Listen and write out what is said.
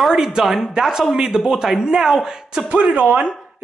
Already done. That's how we made the bow tie. Now, to put it on,